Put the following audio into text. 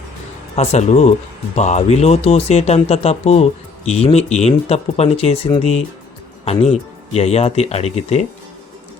అసలు బావిలో తోసేటంత తప్పు ఈమె ఏం తప్పు పని చేసింది అని యయాతి అడిగితే.